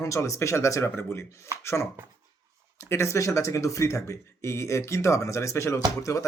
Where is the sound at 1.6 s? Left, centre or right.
Left.